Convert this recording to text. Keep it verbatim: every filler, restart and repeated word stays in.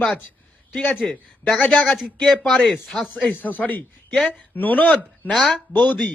বাজ, ঠিক আছে? দেখা যাক আজকে কে পারে, এই সরি, কে ননদ না বৌদি।